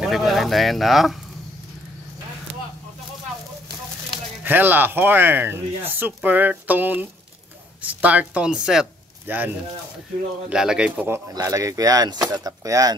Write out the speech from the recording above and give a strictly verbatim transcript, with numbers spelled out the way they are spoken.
Ito ko na yun, no? Hella Horn Super Tone Star Tone Set. Yan. Ilalagay po ko, ilalagay ko yan. Set up ko yan.